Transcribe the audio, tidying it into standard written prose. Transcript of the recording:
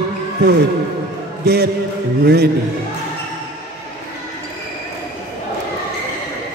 Court. Get ready.